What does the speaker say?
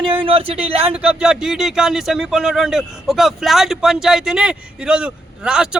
university land కబ్జా, DD colony సమీపంలో ఉన్నటువంటి ఒక ఫ్లాట్ పంచాయతీని ఈరోజు రాష్ట్ర